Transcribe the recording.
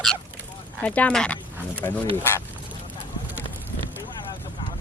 จ้าจ้ามา ไปนู่นอีก